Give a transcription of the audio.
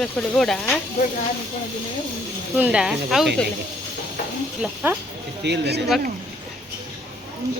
ಬೋಡ ಉಂಡಾ? ಹೌದು ಇಲ್ಲ. ಸ್ಟೀಲ್.